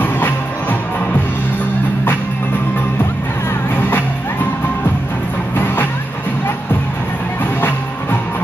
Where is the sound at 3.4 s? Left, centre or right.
Left.